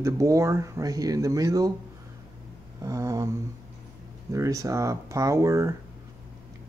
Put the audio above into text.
The board right here in the middle. There is a power.